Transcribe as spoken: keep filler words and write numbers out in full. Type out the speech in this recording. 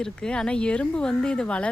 இருக்குது. ஆனால் எறும்பு வந்து இது வளர.